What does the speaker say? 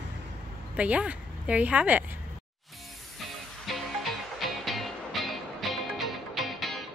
But yeah, there you have it.